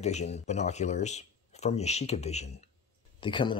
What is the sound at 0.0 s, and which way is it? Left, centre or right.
Speech, centre.